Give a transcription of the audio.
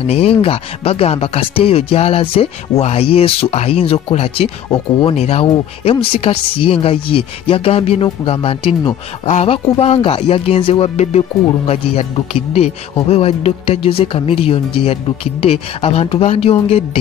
Naye nga bagamba kasita eyo gy'alaze wa Yesu ayinza okukola ki? Okuwonerawo. MC Kats ye nga ye yagambye n'okugamba nti nno abakubanga yagenze wa Bebe Cool nga gye yaddukidde oba ewa Dr. Jose Chameleone gye yaddukidde, abantu bandyongedde.